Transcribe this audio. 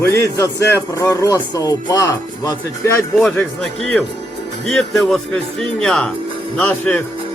Моліть за це пророцтво УПА, 25 Божих знаків, вірте в Воскресіння наших.